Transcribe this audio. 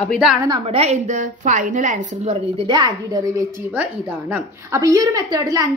അപ്പൊ ഇതാണ് നമ്മുടെ എന്ത് ഫൈനൽ ആൻസർ എന്ന് പറയുന്നത്. ഇതിന്റെ ആന്റി ഡെറിവേറ്റീവ് ഇതാണ്. അപ്പൊ ഈ ഒരു മെത്തേഡിൽ.